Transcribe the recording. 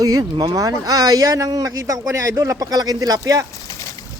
Uy, yun, mamahalin. Ah, yan ang nakita ko kanina, idol. Napakalaking tilapia.